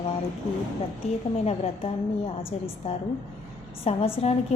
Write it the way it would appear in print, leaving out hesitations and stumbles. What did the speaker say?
వారికి ప్రత్యేకమైన వ్రతాన్ని ఆచరిస్తారు. సంవత్సరానికి.